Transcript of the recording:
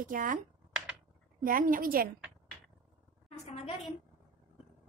Sekian dan minyak wijen. Panaskan margarin.